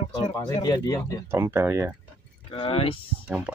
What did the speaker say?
Kalau pare dia diam ya. Tompel ya. Guys. Yang.